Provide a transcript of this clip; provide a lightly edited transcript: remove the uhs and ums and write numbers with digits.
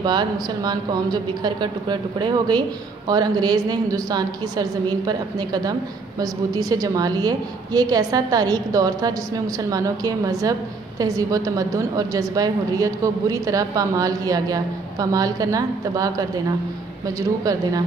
बाद मुसलमान कौम जो बिखर कर टुकड़े टुकड़े हो गई और अंग्रेज़ ने हिंदुस्तान की सरज़मीन पर अपने कदम मजबूती से जमा लिए। ये एक ऐसा तारीक दौर था जिसमें मुसलमानों के मज़हब, तहज़ीब व तमद्दुन और जज़्बा हुर्रियत को बुरी तरह पामाल किया गया। पामाल करना, तबाह कर देना, मजरूह कर देना।